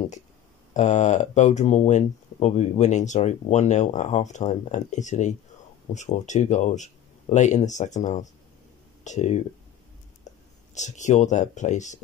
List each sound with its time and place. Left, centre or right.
0.7 s speech: left
10.7 s speech: left